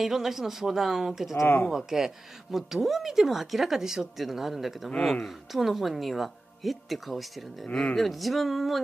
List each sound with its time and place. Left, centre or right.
0.0 s speech: centre
5.0 s speech: centre
5.5 s speech: centre
7.6 s speech: centre
7.9 s speech: centre